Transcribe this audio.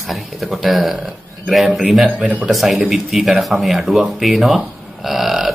හරි. එතකොට ග්‍රෑම් ඍණ වෙනකොට සෛල බිත්ති ඝනකමේ අඩුවක් තියෙනවා.